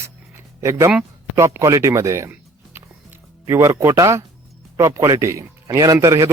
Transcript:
एकदम top क्वालिटीमध्ये, pure Kota, top quality. आणि यानंतर हे.